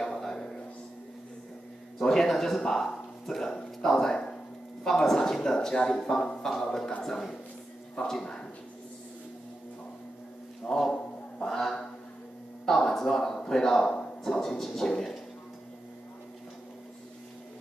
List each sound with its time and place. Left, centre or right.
0.2 s music: centre
2.0 s a man's voice: centre
10.9 s a sound: centre
12.6 s speech: centre
13.3 s a sound: left
13.6 s speech: centre